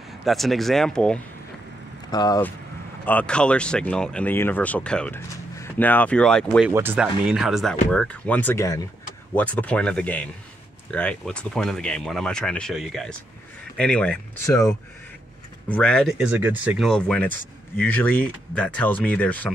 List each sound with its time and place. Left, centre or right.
0.2 s speech: centre
2.0 s speech: centre
6.7 s speech: centre